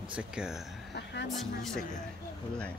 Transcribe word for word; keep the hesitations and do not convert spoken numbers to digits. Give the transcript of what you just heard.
色嘅，紫色嘅，好靚。